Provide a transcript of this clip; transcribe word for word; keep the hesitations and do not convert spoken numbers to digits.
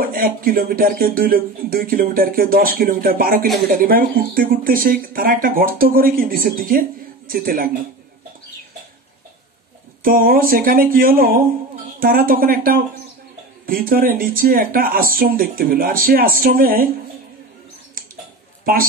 এক কিলোমিটার, কেউ দুই দুই কিলোমিটার, কেউ দশ কিলোমিটার, বারো কিলোমিটার, এভাবে কুটতে কুটতে সেই তারা একটা গর্ত করে কি নিচের দিকে যেতে লাগলো। তো সেখানে কি হলো, তারা তখন একটা ভিতরে নিচে একটা আশ্রম দেখতে পেল, আর সেই আশ্রমে পাশে।